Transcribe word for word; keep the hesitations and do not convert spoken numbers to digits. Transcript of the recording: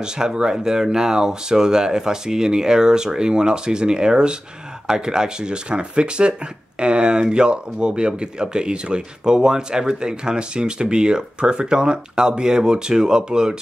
Just have it right there now so that if I see any errors or anyone else sees any errors, I could actually just kind of fix it and y'all will be able to get the update easily. But once everything kind of seems to be perfect on it, I'll be able to upload.